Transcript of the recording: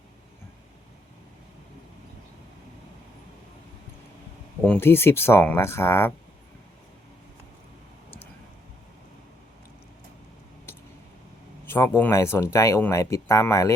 องค์ที่12นะครับ ชอบองค์ไหนสนใจองค์ไหนปิดตามหมายเลข